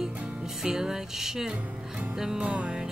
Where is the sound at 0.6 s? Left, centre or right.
Centre.